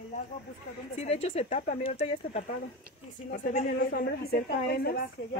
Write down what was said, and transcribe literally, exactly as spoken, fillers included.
El agua busca dónde Sí, de hecho se tapa, mira, ahorita ya está tapado. Y si no Ahorita vienen los hombres a hacer faenas.